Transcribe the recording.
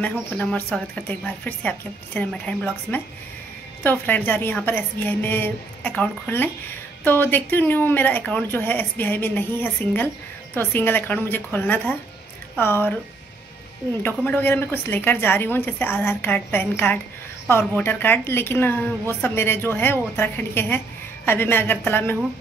मैं हूं पूनम और स्वागत करते हैं एक बार फिर से आपके अपने चैनल मैठाणी ब्लॉग्स में। तो फ्रेंड जा रही हूँ यहाँ पर SBI में अकाउंट खोलने। तो देखती हूँ न्यू मेरा अकाउंट जो है SBI में नहीं है सिंगल, तो सिंगल अकाउंट मुझे खोलना था। और डॉक्यूमेंट वगैरह मैं कुछ लेकर जा रही हूँ, जैसे आधार card, pan card और वोटर कार्ड, लेकिन वो सब मेरे जो है वो उत्तराखंड के हैं। अभी मैं अगरतला में हूँ।